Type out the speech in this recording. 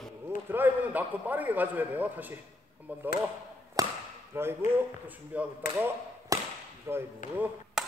드라이브는 낮고 빠르게 가줘야 돼요. 다시 한 번 더 드라이브 또 준비하고 있다가 드라이브.